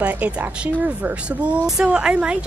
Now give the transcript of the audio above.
But it's actually reversible. So I might